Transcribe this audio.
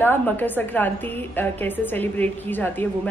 मकर संक्रांति कैसे सेलिब्रेट की जाती है वो मैं